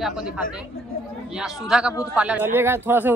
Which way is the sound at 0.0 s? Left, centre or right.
Centre.